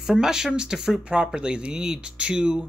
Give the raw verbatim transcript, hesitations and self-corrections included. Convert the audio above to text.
For mushrooms to fruit properly, they need two